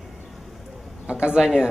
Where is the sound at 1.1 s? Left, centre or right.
Right.